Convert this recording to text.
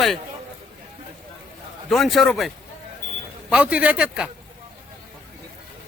200 रुपये. पावती देतात का?